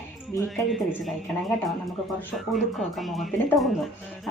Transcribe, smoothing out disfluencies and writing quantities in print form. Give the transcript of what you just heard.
വീക്കഴുത്ത് വെച്ച് തയ്ക്കണം കേട്ടോ. നമുക്ക് കുറച്ച് ഒതുക്കമൊക്കെ മുഖത്തിന് തോന്നും.